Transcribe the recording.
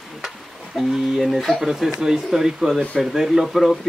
Y en ese proceso histórico de perder lo propio,